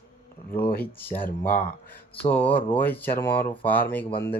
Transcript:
Rohit Sharma. So Rohit Sharma ಅವರು ಫಾರ್ಮಿಗೆ ಬಂದ.